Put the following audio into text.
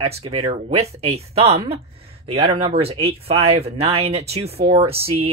Excavator with a thumb. The item number is 85924C.